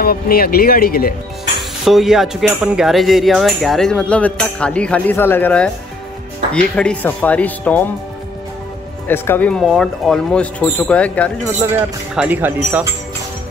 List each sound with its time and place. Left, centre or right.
0.0 s speech: left
1.9 s speech: centre
9.0 s speech: centre
11.7 s speech: centre